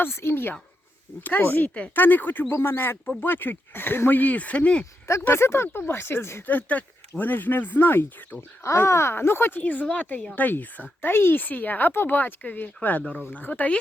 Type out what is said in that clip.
Вас ім'я? Кажіть. Та не хочу, бо мене як побачать мої сини, Так вас і так побачать. Так вони ж не знають хто. А, ну хоч і звати як. Таїса Таїсія, а по батькові? Федоровна. Таїсія.